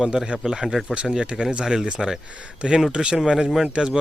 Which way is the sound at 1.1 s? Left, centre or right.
Right.